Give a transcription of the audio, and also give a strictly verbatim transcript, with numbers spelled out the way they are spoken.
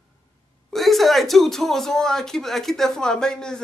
Well, he said like two tours on. I keep I keep that for my maintenance.